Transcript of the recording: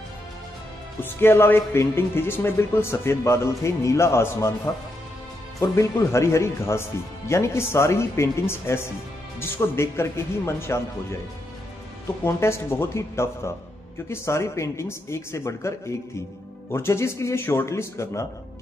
उसके अलावा एक पेंटिंग थी जिसमें बिल्कुल सफेद बादल थे, नीला आसमान था और बिल्कुल हरी हरी घास थी, यानी कि सारी ही पेंटिंग्स ऐसी जिसको देख करके ही मन शांत हो जाए। तो कॉन्टेस्ट बहुत ही टफ था क्योंकि सारी पेंटिंग्स एक से बढ़कर एक थी और जजेस के लिए शॉर्टलिस्ट करना।